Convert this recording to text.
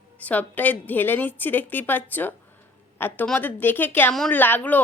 সবটাই ঢেলে নিচ্ছি, দেখতেই পাচ্ছ। আর তোমাদের দেখে কেমন লাগলো।